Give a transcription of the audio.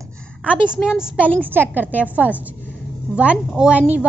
अब इसमें हम स्पेलिंग्स चेक करते हैं। First 1 ONE।